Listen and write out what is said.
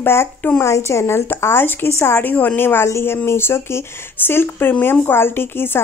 Back to my channel. तो आज की साड़ी होने वाली है मीशो की silk premium quality की।